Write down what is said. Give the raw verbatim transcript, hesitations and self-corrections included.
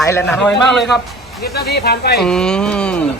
แล้วนะ อร่อยมากเลยครับ สิบนาทีผ่านไป อืม